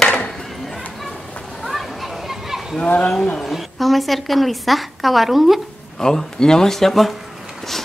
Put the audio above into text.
Pangmeserkeun lisah ka warung nya. Oh, nya Mas, siap mah.